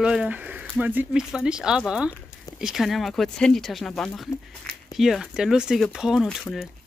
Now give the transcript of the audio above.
Leute, man sieht mich zwar nicht, aber ich kann ja mal kurz Handytaschenlampe anmachen. Hier, der lustige Pornotunnel.